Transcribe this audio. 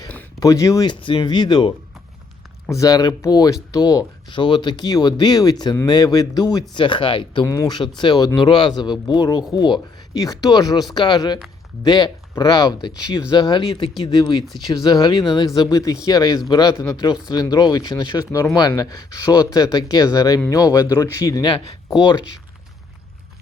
Поділись цим відео, зарепость то, що отакі от дивиться, не ведуться хай, тому що це одноразове барахло. І хто ж розкаже, де правда, чи взагалі такі дивиться, чи взагалі на них забити хера і збирати на трьохциліндровий, чи на щось нормальне, що це таке за ремньове дрочильня, корч.